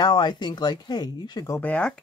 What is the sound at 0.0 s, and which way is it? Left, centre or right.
Speech, left.